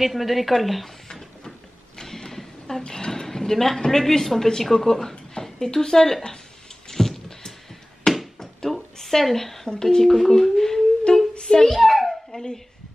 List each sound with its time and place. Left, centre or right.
0.0 s a woman's voice: centre
2.0 s a sound: centre
2.8 s a woman's voice: centre
6.9 s a sound: centre
9.7 s a child's voice: centre
12.3 s dog: centre